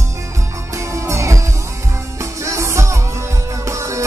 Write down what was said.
Just something I wanted.